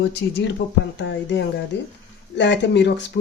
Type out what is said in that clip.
వచ్చి జీడిపప్పు అంత ఇదేం కాదు, లేకపోతే మీరు ఒక స్పూన్.